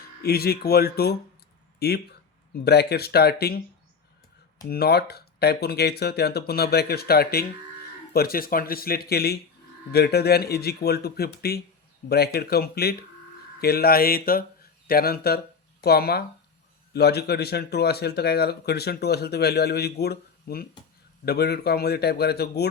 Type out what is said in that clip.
Is equal to if bracket starting not type करून घ्यायचं. त्यानंतर पुन्हा bracket starting, purchase quantity select केली, greater than is equal to 50, bracket complete केलेलं आहे इथं. त्यानंतर comma, logic condition true असेल तर काय? कंडिशन ट्रू असेल तर व्हॅल्यू आली पाहिजे गुड, म्हणून डबल कॉमामध्ये टाईप करायचं गुड.